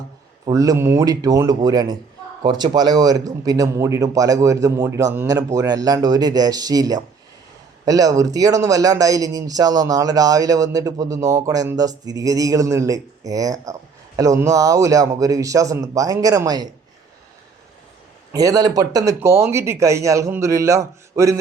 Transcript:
Full മൂടിയിട്ടുകൊണ്ട് പോരാണ്. കുറച്ച് പലക വരുത്തും, പിന്നെ മൂടിയിടും, പലക വരുത്തും, മൂടിയിടും, അങ്ങനെ പോരാണ്. അല്ലാണ്ട് ഒരു രക്ഷയില്ല. അല്ല, വൃത്തികേടൊന്നും വല്ലാണ്ടായില്ല. ഇനി ഇൻഷാ അല്ലാ നാളെ രാവിലെ വന്നിട്ട് ഇപ്പോൾ ഒന്ന് നോക്കണം എന്താ സ്ഥിതിഗതികളെന്നുള്ളത്. അല്ല, ഒന്നും ആവൂല, നമുക്കൊരു വിശ്വാസമുണ്ട്. ഭയങ്കരമായി ഏതായാലും പെട്ടെന്ന് കോൺക്രീറ്റ് കഴിഞ്ഞ് അൽഹംദുലില്ലാ ഒരു.